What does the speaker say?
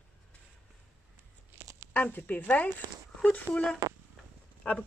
MTP 5, goed voelen. Heb ik.